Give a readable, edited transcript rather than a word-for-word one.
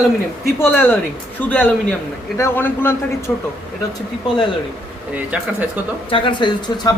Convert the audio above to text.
Aluminium, triple alloy ring, শুধু aluminium না, এটা অনেকগুলো থাকে ছোট, এটা হচ্ছে ট্রিপল অ্যালোরিং। এই চাকার সাইজ কত? চাকার সাইজ হচ্ছে।